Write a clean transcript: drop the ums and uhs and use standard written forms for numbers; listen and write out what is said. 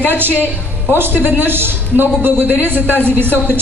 Така че още веднъж много благодаря за тази висока